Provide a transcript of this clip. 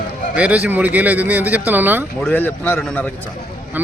Wait వచ్చి 3 కేజీలు అవుతుంది. ఎంత చెప్తున్నావునా? 3000 చెప్తున్నా, 2.5కి ఇచ్చా.